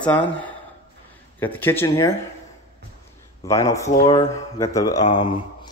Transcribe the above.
On. Got the kitchen here, vinyl floor. Got the